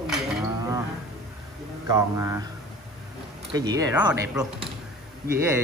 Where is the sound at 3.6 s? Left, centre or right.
Centre.